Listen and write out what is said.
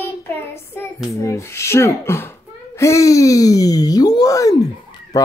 Paper, scissors, shoot. Hey, you won.